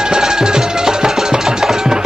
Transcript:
(no speech)